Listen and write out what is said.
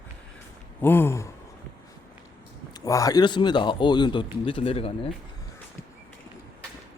오. 와, 이렇습니다. 오, 이건 또 밑으로 내려가네.